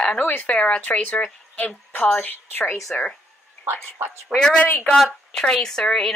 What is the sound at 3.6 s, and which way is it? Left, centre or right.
Speech, right.